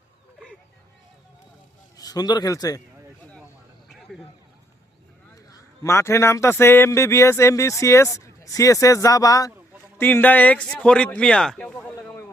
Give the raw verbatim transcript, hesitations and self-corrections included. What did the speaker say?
সুন্দর খেলছে। মাঠে নামতাছে MBBS, MBCS, CSS, জাবা, তিনটা এক্স ফরিদ মিয়া।